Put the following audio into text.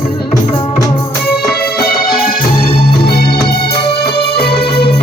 (no speech)